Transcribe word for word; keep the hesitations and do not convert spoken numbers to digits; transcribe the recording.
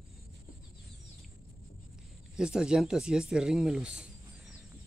Estas llantas y este rin me los